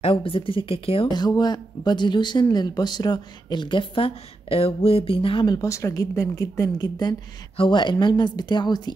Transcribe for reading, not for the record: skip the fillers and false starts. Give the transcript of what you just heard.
أو بزبدة الكاكاو. هو body lotion للبشرة الجافة، وبينعم البشرة جدا جدا جدا. هو الملمس بتاعه.